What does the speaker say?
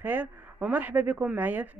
خير ومرحبا بكم معايا في.